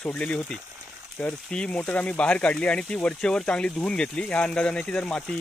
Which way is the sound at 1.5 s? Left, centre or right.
Centre.